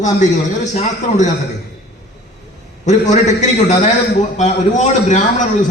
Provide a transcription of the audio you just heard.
മൂകാംബിക എന്ന് പറഞ്ഞ ഒരു ശാസ്ത്രമുണ്ട് ഇതിനകത്തൊക്കെ, ഒരു ടെക്നിക്കുണ്ട്. അതായത് ഒരുപാട് ബ്രാഹ്മണരുള്ള.